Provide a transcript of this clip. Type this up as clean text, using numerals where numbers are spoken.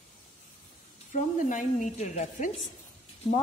From the 9 meter reference, mark